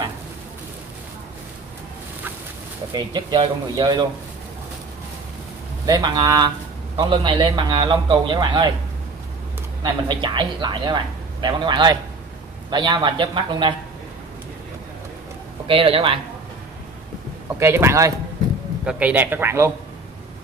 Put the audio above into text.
Cực kỳ chất chơi con người dơi luôn. Lên bằng con lưng này lên bằng lông cừu nha các bạn ơi. Này mình phải chải lại nha các bạn. Đẹp không các bạn ơi? Đây nha, và chớp mắt luôn đây. Ok rồi nha các bạn. Ok các bạn ơi. Cực kỳ đẹp các bạn luôn.